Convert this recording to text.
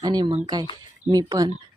आणि मग काय, मी पण.